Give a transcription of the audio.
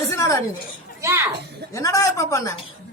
மனுஷனாடா நீ? ஏன்? என்னடா இப்ப பண்ண?